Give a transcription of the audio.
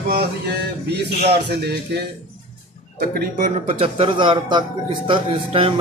पास ये 20,000 से लेके तकरीबन 75,000 तक इस टाइम।